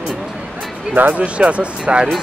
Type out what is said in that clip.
بود. نذاشتی اصلا سریع.